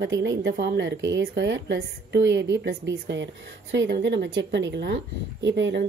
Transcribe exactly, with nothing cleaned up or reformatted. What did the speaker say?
பார்த்திங்கன்னா இந்த ஃபார்மில் இருக்குது A square plus two AB plus B square. So இதை வந்து நம்ம செக் பண்ணிக்கலாம். இப்போ இதில் வந்து.